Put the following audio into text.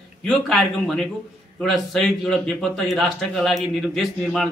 यो कार्यक्रम भनेको एउटा शहीद, एउटा बेपत्ता, यो राष्ट्रका लागि देश निर्माण।